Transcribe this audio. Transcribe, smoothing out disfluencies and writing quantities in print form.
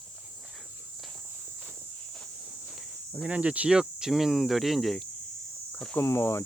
여기는 이제 지역 주민들이 이제 가끔 뭐.